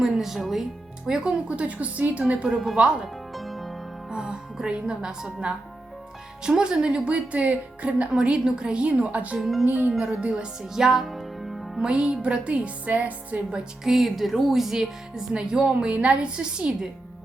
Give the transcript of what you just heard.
Ми не жили, у якому куточку світу не перебували б, Україна в нас одна. Чи можна не любити рідну країну, адже в ній народилася я, мої брати і сестри, батьки, друзі, знайомі і навіть сусіди.